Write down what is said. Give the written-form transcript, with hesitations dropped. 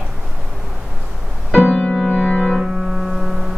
(no speech)